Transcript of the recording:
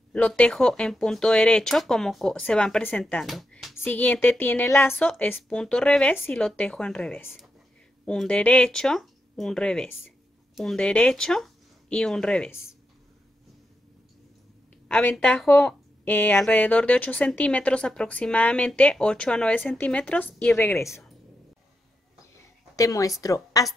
Lo tejo en punto derecho como se van presentando. Siguiente tiene lazo, es punto revés y lo tejo en revés. Un derecho, un revés, un derecho y un revés. Aventajo alrededor de 8 centímetros aproximadamente, 8 a 9 centímetros y regreso. Te muestro hasta